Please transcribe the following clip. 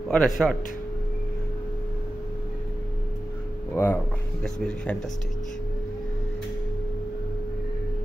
What a shot. Wow, that's very fantastic.